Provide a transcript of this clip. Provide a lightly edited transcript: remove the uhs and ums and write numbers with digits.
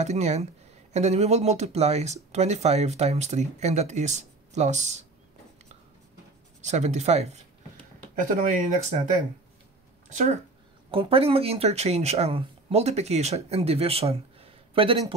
Natin yan. And then we will multiply 25 times 3, and that is plus 75. Ito na ngayon yung next natin. Sir, kung pwedeng mag-interchange ang multiplication and division, pwede rin po.